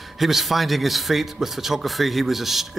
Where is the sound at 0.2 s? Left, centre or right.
Centre.